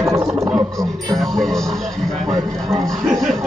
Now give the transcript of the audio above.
Welcome to the world of Street Fighter 3.